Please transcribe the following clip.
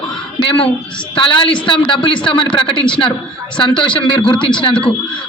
మేము స్థలాలు ఇస్తాం, డబ్బులు ఇస్తామని ప్రకటించినారు. సంతోషం మీరు గుర్తించినందుకు.